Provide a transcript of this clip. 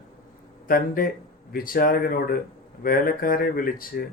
തന്റെ വിചാരകനോട്, വേലക്കാരെ വിളിച്ച്.